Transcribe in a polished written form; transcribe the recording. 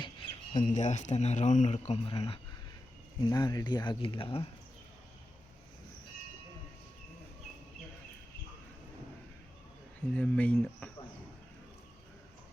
ಒಂದು ದೇವಸ್ಥಾನ ರೌಂಡ್ ನೋಡ್ಕೊಂಬರೋಣ. ಇನ್ನೂ ರೆಡಿ ಆಗಿಲ್ಲ. ಇದೇ ಮೈನ್.